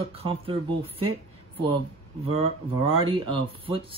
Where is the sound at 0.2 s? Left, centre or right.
Centre.